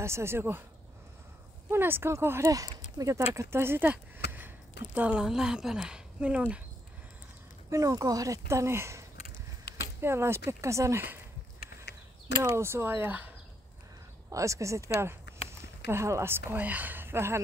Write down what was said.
Tässä olisi joku Unescon kohde, mikä tarkoittaa sitä, että ollaan lähempänä minun kohdettani. Vielä olisi pikkasen nousua ja olisiko sitten vielä vähän laskua ja vähän.